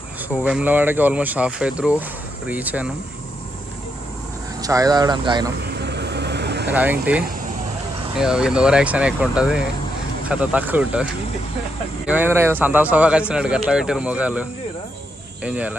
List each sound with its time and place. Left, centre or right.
0.4 s speech: centre
4.6 s speech: centre
5.6 s vehicle: right
6.7 s speech: centre
12.1 s speech: centre